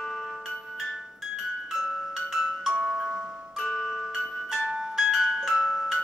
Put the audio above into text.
(no speech)